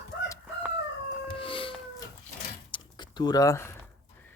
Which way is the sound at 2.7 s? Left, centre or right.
Centre.